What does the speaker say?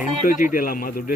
8 ಚೀಟಿ ಅಲ್ಲಮ್ಮ, ದುಡ್ಡು.